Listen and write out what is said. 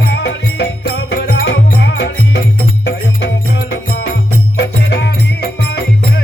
વાળી, કબરાઉ વાળી, જય મોગલમાં મછરાળી મારી.